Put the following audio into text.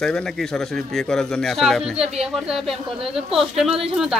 চাইবেন নাকি সরাসরি বিয়ে করার জন্য আসলে আপনি? সরাসরি যে বিয়ে করতে হবে, প্রেম করতে হবে, কষ্টের মধ্যে সময়।